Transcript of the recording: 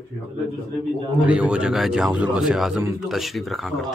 और ये वो जगह है जहाँ हुज़ूर गौसे आज़म तशरीफ़ रखा करते।